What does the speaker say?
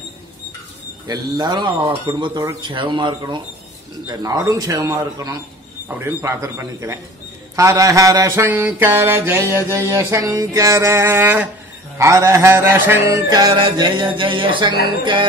எல்லாரும் அவ குடும்பத்தோட க்ஷேமமா இருக்கணும், இந்த நாடும் க்ஷேமமா இருக்கணும் அப்படின்னு பிரார்த்தனை பண்ணிக்கிறேன். ஹர ஹர சங்கர ஜெய ஜெய சங்கர, ஹர ஹர சங்கர ஜெய ஜெய சங்கர.